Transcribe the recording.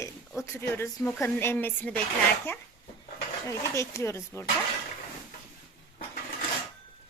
Oturuyoruz Moka'nın emmesini beklerken. Öyle bekliyoruz burada.